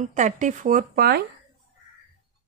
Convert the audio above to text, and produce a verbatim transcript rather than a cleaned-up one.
Thirty four point.